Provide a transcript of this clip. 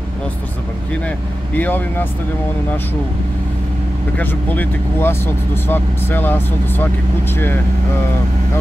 Prostor za bankine i ovim nastavljamo onu našu, da kažem, politiku asfalt do svakog sela, asfalt do svake kuće. Kao